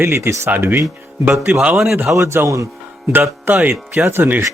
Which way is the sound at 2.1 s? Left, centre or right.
Right.